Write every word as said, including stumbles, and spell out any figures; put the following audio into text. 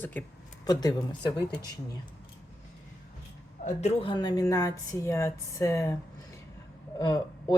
Подивимося, вийде чи ні. Друга номінація — це е,